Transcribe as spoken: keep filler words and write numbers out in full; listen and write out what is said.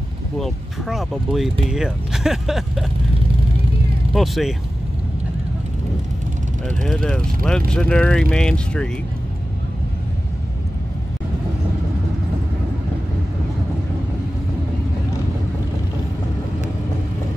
Will probably be it. We'll see. But it is legendary Main Street.